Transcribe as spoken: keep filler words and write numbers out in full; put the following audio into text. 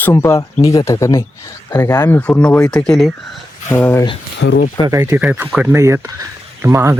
सुंपा निघत का नाही, कारण की आम्ही पूर्ण वैत केले. अं, रोप का काही ते काही फुकट नाही येत महाग.